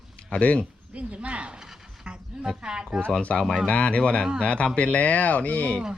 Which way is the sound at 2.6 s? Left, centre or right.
Right.